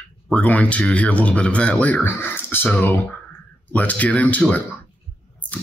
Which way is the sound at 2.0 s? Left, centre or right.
Left.